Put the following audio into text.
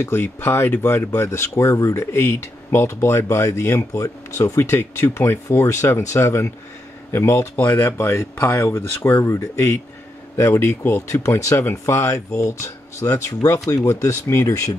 Basically pi divided by the square root of 8 multiplied by the input. So if we take 2.477 and multiply that by pi over the square root of 8, that would equal 2.75 volts. So that's roughly what this meter should